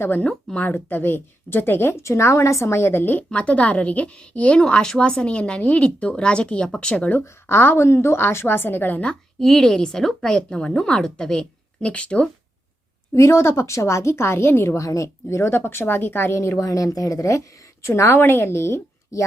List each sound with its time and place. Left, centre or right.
0.4 s speech: centre
0.7 s speech: left
3.2 s a woman's voice: centre
7.4 s a woman's voice: left
9.0 s a woman's voice: centre
13.1 s a woman's voice: left